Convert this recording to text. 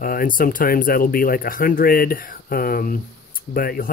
And sometimes that'll be like 100, but you'll